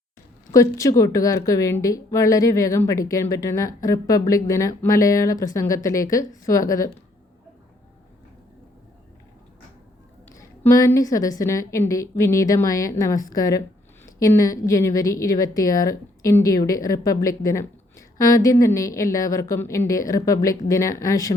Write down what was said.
കൊച്ചു കൂട്ടുകാർക്ക് വേണ്ടി വളരെ വേഗം പഠിക്കാൻ പറ്റുന്ന റിപ്പബ്ലിക് ദിന മലയാള പ്രസംഗത്തിലേക്ക് സ്വാഗതം. മാന്യ സദസ്സിന് എന്റെ വിനീതമായ നമസ്കാരം. ഇന്ന് ജനുവരി 26, ഇന്ത്യയുടെ റിപ്പബ്ലിക് ദിനം. ആദ്യം തന്നെ എല്ലാവർക്കും എന്റെ റിപ്പബ്ലിക് ദിന ആശംസ.